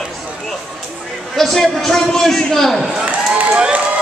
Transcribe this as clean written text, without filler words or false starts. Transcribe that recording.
Let's hear it for True Blues tonight.